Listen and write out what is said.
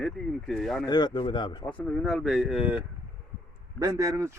Ne diyeyim ki yani? Evet Mehmet abi. Aslında Ünal Bey, ben deriniz.